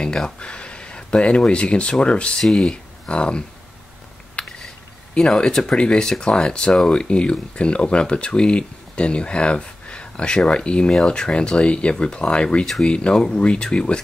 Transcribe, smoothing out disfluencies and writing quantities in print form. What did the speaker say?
Mango. But anyways, you can sort of see, you know, it's a pretty basic client. So you can open up a tweet, then you have share by email, translate, you have reply, retweet, no retweet with